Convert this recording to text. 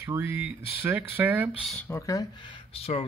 36 amps, okay? So